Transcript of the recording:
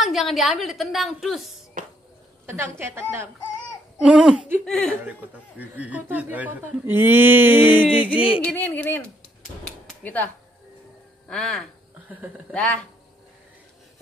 Jangan diambil, ditendang, terus. Tendang, cetak, tendang. Kotor dia, kotor. Ih, jijik. Giniin, giniin, giniin. Gitu. Nah. Dah.